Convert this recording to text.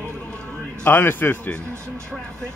Unassisted.